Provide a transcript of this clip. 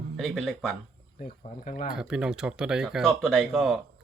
อันนี้เป็นเลขฝัน เลขฝันข้างล่าง ครับพี่น้องชอบตัวใดก็ ชอบตัวใดก็